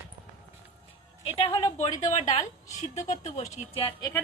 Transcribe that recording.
এটা হলো বড়ি দেওয়া ডাল সিদ্ধ করতে বসিয়েছি, আর এখানে।